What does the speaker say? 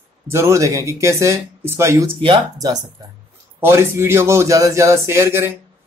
जरूर देखें कि कैसे इसका यूज किया जा सकता है। और इस वीडियो को ज़्यादा से ज़्यादा शेयर करें।